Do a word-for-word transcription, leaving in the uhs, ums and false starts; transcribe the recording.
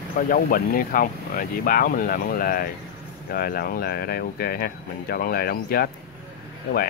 Có dấu bệnh hay không, à, chỉ báo mình làm bản lề. Rồi làm bản lề ở đây ok ha, mình cho bản lề đóng chết các bạn.